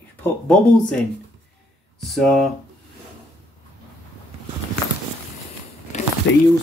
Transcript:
Put bubbles in. So they use.